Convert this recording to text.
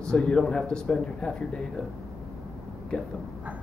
So you don't have to spend half your day to get them.